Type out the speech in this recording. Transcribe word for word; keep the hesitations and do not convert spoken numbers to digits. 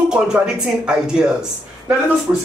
Contradicting ideas. Now let us proceed.